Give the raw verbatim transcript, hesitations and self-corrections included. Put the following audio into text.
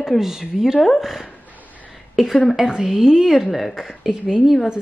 Lekker zwierig. Ik vind hem echt heerlijk. Ik weet niet wat het